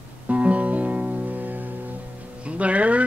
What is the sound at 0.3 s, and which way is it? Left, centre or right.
Music, right.